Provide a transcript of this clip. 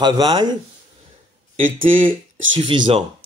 Travail était suffisant.